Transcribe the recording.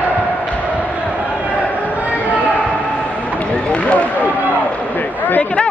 Take it out.